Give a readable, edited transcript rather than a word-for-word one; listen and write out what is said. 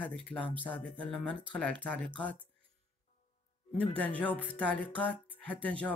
هذا الكلام سابقا، لما ندخل على التعليقات نبدأ نجاوب في التعليقات حتى نجاوب.